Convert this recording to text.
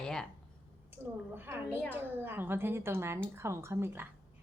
อะ หนูหาไม่เจออะ ของคอนเทนต์อยู่ตรงนั้นของคอมิกล่ะ